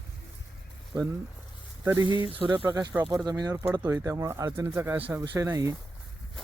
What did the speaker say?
पण तरीही सूर्यप्रकाश प्रॉपर जमिनीवर पडतोय, त्यामुळं अडचणीचा काय असा विषय नाही.